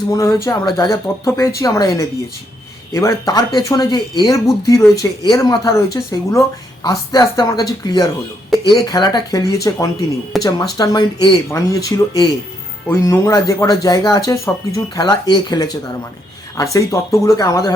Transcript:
মনে হয়েছে আমরা যা যা তথ্য পেয়েছি আমরা এনে দিয়েছি। এবার তার পেছনে যে এর বুদ্ধি রয়েছে, এর মাথা রয়েছে, সেগুলো আস্তে আস্তে আমার কাছে ক্লিয়ার হলো। এ খেলাটা খেলিয়েছে continue, master mind এ বানিয়েছিল, এ ওই নোংরা যে কটা জায়গা আছে সব কিছুর খেলা এ খেলেছে তার মানে। আর সেই তথ্যগুলোকে আমাদের।